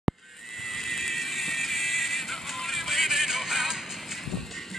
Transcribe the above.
The only way they know how.